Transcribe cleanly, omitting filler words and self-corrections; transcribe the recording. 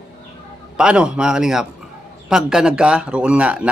Paano, mga kalingap? Pagka nagkaroon nga